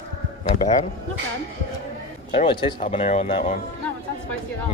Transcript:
Not bad? Not bad. I don't really taste habanero in that one. No, it's not spicy at all.